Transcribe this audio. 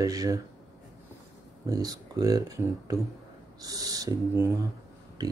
Pressure V square into sigma.